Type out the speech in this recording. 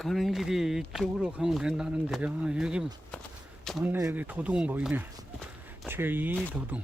가는 길이 이쪽으로 가면 된다는데요. 여기 맞네. 여기 도둥 보이네. 제2 도둥.